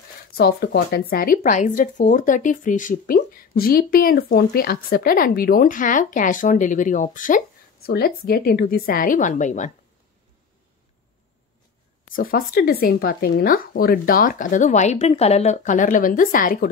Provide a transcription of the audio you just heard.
Soft cotton saree priced at 430, free shipping. GPay and PhonePe accepted and we don't have cash on delivery option. So let's get into the saree one by one. So first design பார்த்தீங்கன்னா ஒரு dark, அதாவது vibrant கலரில் வந்து saree.